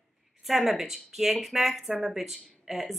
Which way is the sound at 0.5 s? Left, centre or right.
Centre.